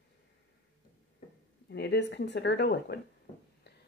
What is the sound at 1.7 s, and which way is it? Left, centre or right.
Speech, left.